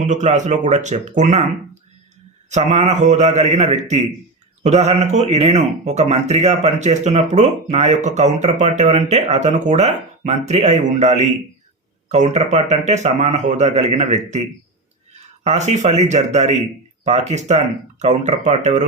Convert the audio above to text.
ముందు క్లాసులో కూడా చెప్పుకున్నాం. సమాన హోదా కలిగిన వ్యక్తి. ఉదాహరణకు నేను ఒక మంత్రిగా పనిచేస్తున్నప్పుడు నా యొక్క కౌంటర్ పార్ట్ ఎవరంటే అతను కూడా మంత్రి అయి ఉండాలి. కౌంటర్ పార్ట్ అంటే సమాన హోదా కలిగిన వ్యక్తి. ఆసిఫ్ అలీ జర్దారీ, పాకిస్తాన్ కౌంటర్ పార్ట్ ఎవరు?